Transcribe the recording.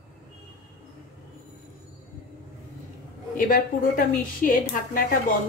এবার পুরোটা মিশিয়ে ঢাকনাটা বন্ধ।